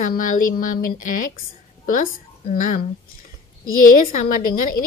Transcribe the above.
Sama 5 min X plus 6. Y sama dengan ini.